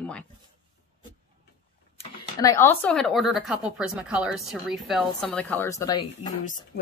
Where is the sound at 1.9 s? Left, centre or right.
Centre.